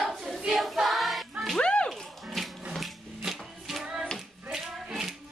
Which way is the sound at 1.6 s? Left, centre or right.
Left.